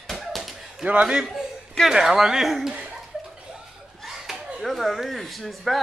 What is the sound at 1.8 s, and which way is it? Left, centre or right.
Speech, centre.